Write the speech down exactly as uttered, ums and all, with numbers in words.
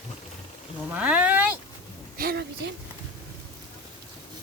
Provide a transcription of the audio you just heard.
หน่อไม้ แทนมาพี่เทน